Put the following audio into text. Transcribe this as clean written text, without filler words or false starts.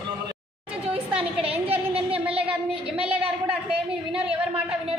చూపిస్తాను ఇక్కడ ఏం జరిగిందండి. ఎమ్మెల్యే గారు కూడా అట్లా ఏమి వినరు, ఎవరి మాట వినరు.